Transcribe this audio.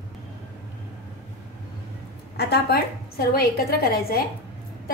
आता आपण सर्व एकत्र करायचं आहे.